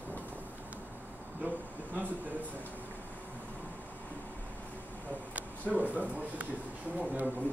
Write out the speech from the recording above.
Дроб 15 ТРЦ. Так, все у вас, так? Ваша честь, якщо можна, я